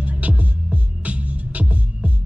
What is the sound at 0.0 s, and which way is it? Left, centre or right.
Music, right.